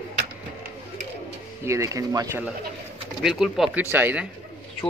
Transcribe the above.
ये देखें जी माशाल्लाह बिल्कुल पॉकेट साइज़ है।